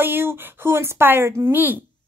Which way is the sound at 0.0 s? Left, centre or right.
Right.